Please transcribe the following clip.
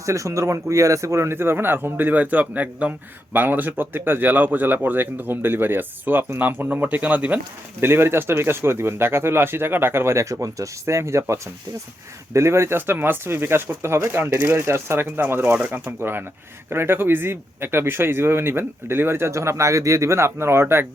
চাইলে সুন্দরবন কুরিয়ার এসে করে নিতে পারবেন। আর হোম ডেলিভারিতেও আপনি একদম বাংলাদেশের প্রত্যেকটা জেলা উপজেলা পর্যায়ে কিন্তু হোম ডেলিভারি আছে। সো আপনার নাম, ফোন নম্বর, ঠিকানা দিবেন, ডেলিভারি চার্জটা বিকাশ করে দিবেন। ঢাকাতে হলো 80 টাকা, ঢাকার বাইরে 150, সেম হিজাব পাচ্ছেন, ঠিক আছে। ডেলিভারি চার্জটা মাস্ট বি বিকাশ করতে হবে, কারণ ডেলিভারি চার্জ ছাড়া কিন্তু আমাদের অর্ডার কনফার্ম করা হয় না। কারণ এটা খুব ইজি একটা বিষয়, ইজিভাবে নেবেন। ডেলিভারি চার্জ যখন আপনি আগে দিয়ে দিবেন, আপনার অর্ডারটা।